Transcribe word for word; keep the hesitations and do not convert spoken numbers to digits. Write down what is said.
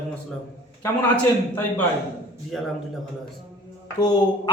আসসালাম। কেমন আছেন তাইব ভাই? জি, আলহামদুলিল্লাহ ভালো আছি। তো।